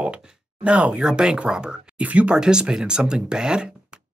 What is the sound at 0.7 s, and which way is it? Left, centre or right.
Speech, right.